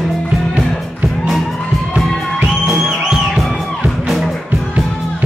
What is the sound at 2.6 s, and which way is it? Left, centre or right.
Music, centre.